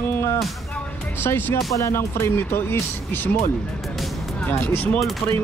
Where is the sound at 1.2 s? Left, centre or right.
Left.